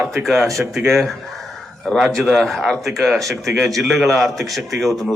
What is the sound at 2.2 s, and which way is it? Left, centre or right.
A man's voice, centre.